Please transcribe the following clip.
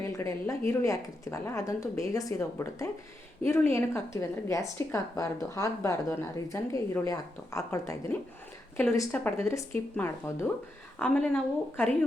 ಮೇಲ್ಗಡೆ ಎಲ್ಲ ಈರುಳ್ಳಿ ಹಾಕಿರ್ತೀವಲ್ಲ, ಅದಂತೂ ಬೇಗ ಸೀದೋಗ್ಬಿಡುತ್ತೆ. ಈರುಳ್ಳಿ ಏನಕ್ಕೆ ಹಾಕ್ತೀವಿ ಅಂದರೆ ಗ್ಯಾಸ್ಟ್ರಿಕ್ ಆಗಬಾರ್ದು ಅನ್ನೋ ರೀಸನ್ಗೆ ಈರುಳ್ಳಿ ಹಾಕ್ಕೊಳ್ತಾ ಇದ್ದೀನಿ. ಕೆಲವರು ಇಷ್ಟಪಡ್ದಿದ್ರೆ ಸ್ಕಿಪ್ ಮಾಡ್ಬೋದು. ಆಮೇಲೆ ನಾವು ಕರಿ.